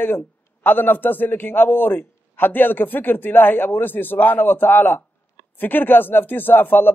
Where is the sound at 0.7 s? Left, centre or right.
Left.